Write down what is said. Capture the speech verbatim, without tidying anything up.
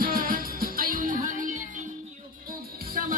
Ayun.